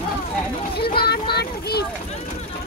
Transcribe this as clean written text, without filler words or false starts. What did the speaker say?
शलवार पाट गई।